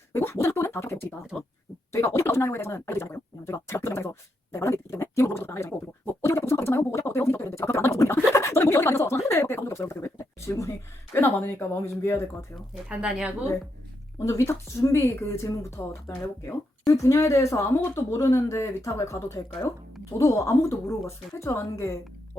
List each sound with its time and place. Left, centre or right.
0.1 s a sound: left
1.9 s speech: left
6.2 s a sound: left
11.1 s speech: left
12.9 s speech: centre
14.2 s speech: left